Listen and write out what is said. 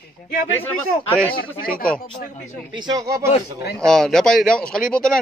Ya, piso. 3, 5. Piso ko, boss. Oh, dapat sa kalibo tanan.